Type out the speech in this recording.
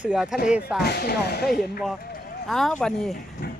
สือทะเลสาบพี่น้องเคยเห็นบ่อ้าววันนี้